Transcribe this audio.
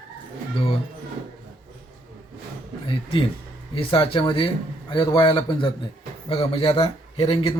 2 आणि 3. हे साच्यामध्ये अजिबात वायाला पण जात नाही. बघा, म्हणजे आता हे रंगीत.